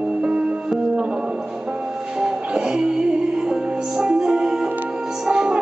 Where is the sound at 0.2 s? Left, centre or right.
Right.